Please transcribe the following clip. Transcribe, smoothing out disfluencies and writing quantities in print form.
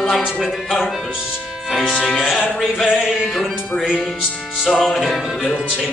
Light with purpose, facing every vagrant breeze, saw him lilting.